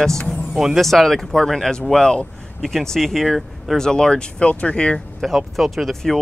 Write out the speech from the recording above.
On this side of the compartment as well. You can see here there's a large filter here to help filter the fuel.